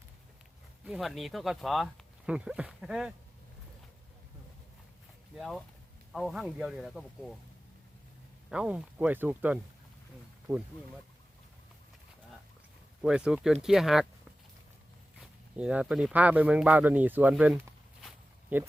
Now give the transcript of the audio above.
มีหอดหนีทกส เดี๋ยวเอาห้างเดียวนี่แหละก็บโก เอ้ากล้วยสุกต้น พุ่น นี่หมด กล้วยสุกจนเขี้ยหัก นี่นะตัวนี้พาไปเมืองบ้าวตัวนี้สวนเพิ่นเฮ็ด